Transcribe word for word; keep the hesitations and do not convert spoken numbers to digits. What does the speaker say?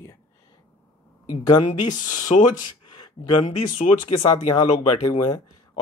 है। गंदी सोच, गंदी सोच के साथ यहाँ लोग बैठे हुए हैं।